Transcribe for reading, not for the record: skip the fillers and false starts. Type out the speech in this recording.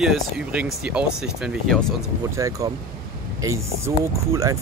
Hier ist übrigens die Aussicht, wenn wir hier aus unserem Hotel kommen. Ey, so cool einfach.